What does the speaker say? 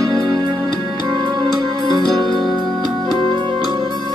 (no speech)